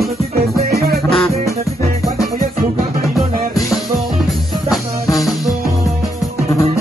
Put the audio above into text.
Yo le toqué, 74, voy a su cama y no le rindo. Tamarindo.